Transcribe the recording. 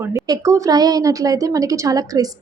ఎక్కువ ఫ్రై అయినట్లయితే మనకి చాలా క్రిస్పీ.